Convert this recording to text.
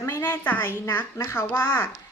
ไม่แน่ใจนักนะคะว่า